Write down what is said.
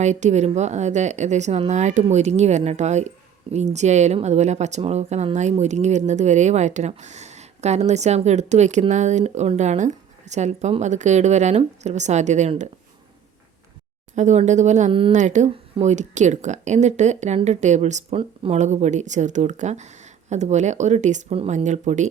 വഴറ്റി വരുമ്പോൾ അത് ഏകദേശം നന്നായിട്ട് മൊരിങ്ങി വരണം കേട്ടോ. ഇഞ്ചി ആയാലും അതുപോലെ പച്ചമുളകൊക്കെ നന്നായി മൊരിങ്ങി വരുന്നത് വരെ വഴറ്റണം. കാരണം എന്ന് വെച്ചാൽ നമുക്ക് എടുത്ത് വയ്ക്കുന്നത് കൊണ്ടാണ് ചിലപ്പം അത് കേട് വരാനും ചിലപ്പോൾ സാധ്യതയുണ്ട്. അതുകൊണ്ട് ഇതുപോലെ നന്നായിട്ട് മൊരുക്കിയെടുക്കുക. എന്നിട്ട് 2 ടേബിൾ സ്പൂൺ മുളക് പൊടി ചേർത്ത് കൊടുക്കുക. അതുപോലെ 1 ടീസ്പൂൺ മഞ്ഞൾപ്പൊടി.